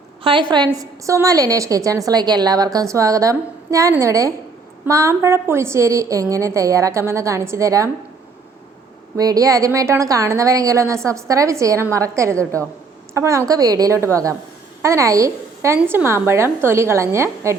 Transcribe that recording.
Hi friends, Suma Linesh കിച്ചൺസിലേക്ക് എല്ലാവർക്കും സ്വാഗതം. ഞാനിന്നിവിടെ മാമ്പഴ പുളിശ്ശേരി എങ്ങനെ തയ്യാറാക്കാമെന്ന് കാണിച്ചു തരാം. വീഡിയോ ആദ്യമായിട്ടാണ് കാണുന്നവരെങ്കിലും ഒന്ന് സബ്സ്ക്രൈബ് ചെയ്യാനും മറക്കരുത് കേട്ടോ. അപ്പോൾ നമുക്ക് വീഡിയോയിലോട്ട് പോകാം. അതിനായി 5 മാമ്പഴം തൊലി കളഞ്ഞ്.